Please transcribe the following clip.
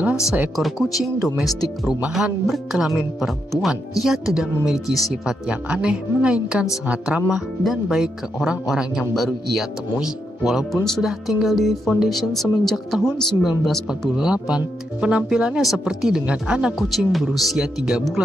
Seekor kucing domestik rumahan berkelamin perempuan. Ia tidak memiliki sifat yang aneh, melainkan sangat ramah dan baik ke orang-orang yang baru ia temui. Walaupun sudah tinggal di Foundation semenjak tahun 1948, penampilannya seperti dengan anak kucing berusia 3 bulan.